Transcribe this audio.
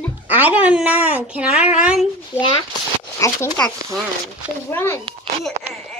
I don't know. Can I run? Yeah. I think I can. So run.